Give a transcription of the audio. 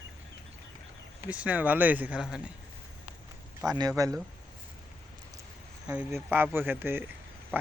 বৃষ্টি নেমে ভালো হয়েছে, খারাপ হয়নি, পানিও পাইলো। আর এই যে পা খেতে।